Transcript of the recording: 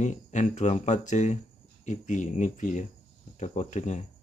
Ini N24C IB NIBI ya, ada kodenya.